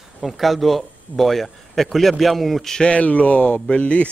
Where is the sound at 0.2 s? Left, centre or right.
Centre.